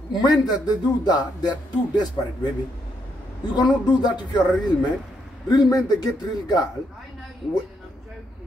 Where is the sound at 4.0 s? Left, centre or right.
Left.